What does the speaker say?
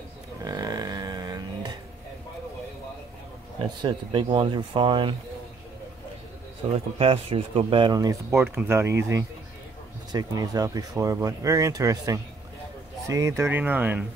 And that's it. The big ones are fine. So the capacitors go bad on these. The board comes out easy. I've taken these out before, but very interesting. C39.